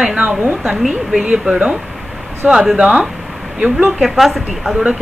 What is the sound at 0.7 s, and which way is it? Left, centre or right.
Speech, centre.